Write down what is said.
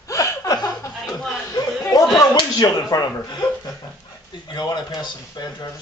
I want blue. Or put a windshield in front of her. You know what, I passed some bad drivers.